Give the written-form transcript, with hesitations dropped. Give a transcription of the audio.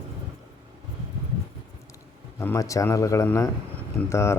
ನಮ್ಮ ಚಾನಲ್ಗಳನ್ನು ಇಂತಹ.